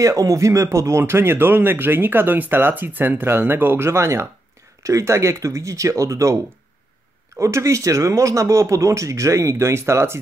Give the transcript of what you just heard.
Omówimy podłączenie dolne grzejnika do instalacji centralnego ogrzewania, czyli tak jak tu widzicie od dołu. Oczywiście, żeby można było podłączyć grzejnik do instalacji